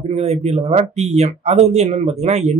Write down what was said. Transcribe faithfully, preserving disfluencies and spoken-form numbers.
அப்படிங்கிறத எப்படி எழுதலாம்? டிஎம். அது வந்து என்னன்னு பார்த்தீங்கன்னா.